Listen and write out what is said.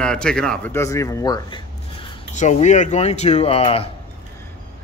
Taken off. It doesn't even work. So we are going to